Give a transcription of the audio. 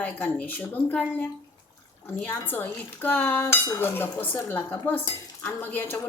बायकांनी शोधून काढल्या आणि याचं इतका सुगंध पसरला का बस. आणि मग याच्यावर.